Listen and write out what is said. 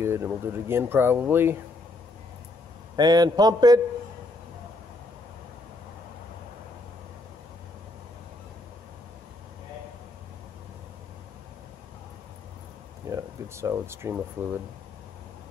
Good, and we'll do it again probably. And pump it. Yeah, good solid stream of fluid.